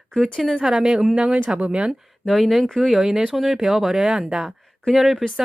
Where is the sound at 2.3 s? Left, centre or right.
Centre.